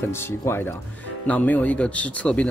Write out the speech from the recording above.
很奇怪的啊，那没有一个吃侧边的。